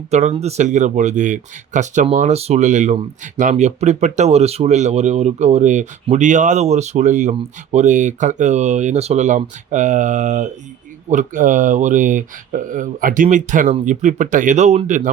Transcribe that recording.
தொடர்ந்து செல்கிற பொழுது கஷ்டமான சூழலிலும், நாம் எப்படிப்பட்ட ஒரு சூழலில், ஒரு ஒரு ஒரு முடியாத ஒரு சூழலிலும், ஒரு என்ன சொல்லலாம், ஒரு அடிமைத்தனம், இப்படிப்பட்ட ஏதோ ஒன்று.